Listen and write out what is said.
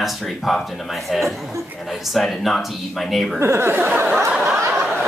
Mastery popped into my head, and I decided not to eat my neighbor.